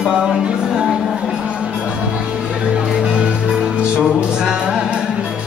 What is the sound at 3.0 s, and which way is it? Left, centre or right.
Music, centre.